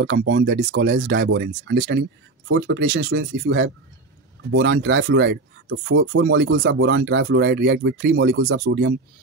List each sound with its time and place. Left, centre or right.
0.0 s speech: right